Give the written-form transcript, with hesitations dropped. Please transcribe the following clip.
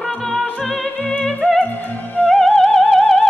Даже видеть.